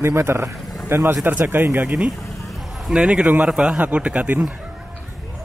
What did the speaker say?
Dan masih terjaga hingga kini. Nah, ini gedung Marba, aku dekatin.